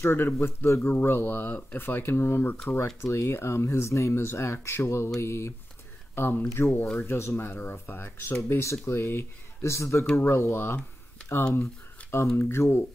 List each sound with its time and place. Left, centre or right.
0.0 s speech: left
8.5 s speech: left
11.6 s a sound: left
12.4 s speech: left